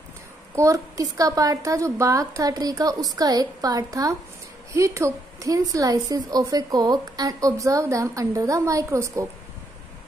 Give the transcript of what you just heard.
Cork किसका part था? जो बार्क था ट्री का, उसका एक पार्ट था। He took thin slices of a cork and observed them under the microscope.